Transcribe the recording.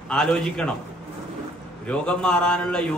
ആലോചിക്കണം. രോഗം മാറാനുള്ള.